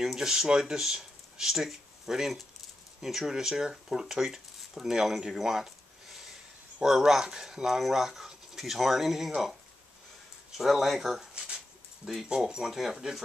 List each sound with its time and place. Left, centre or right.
0.0 s speech: centre
6.8 s speech: centre
10.6 s speech: centre
11.3 s dog: centre
12.3 s speech: centre